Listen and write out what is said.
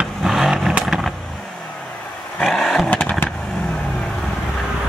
(no speech)